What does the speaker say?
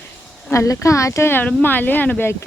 നല്ല കാറ്റാണ്. അവിടെ മലയാണ് ബാക്കിൽ.